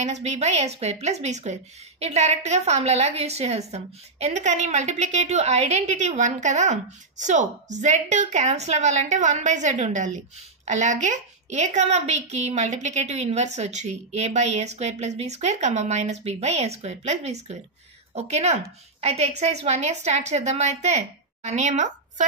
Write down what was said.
Minus b by a square plus b square. ఇది డైరెక్ట్గా formula లాగా యూస్ చేసేస్తాం. ఎందుకని? మల్టిప్లికేటివ్ ఐడెంటిటీ 1 కదా. So Z cancel అవ్వాలంటే 1 బై జెడ్ ఉండాలి. అలాగే ఏ కమా బికి మల్టిప్లికేటివ్ ఇన్వర్స్ వచ్చి a by a square plus b square comma minus b by a square plus b square. ఓకేనా? అయితే exercise 1A start చేద్దామా? అయితే 1 ఏమో.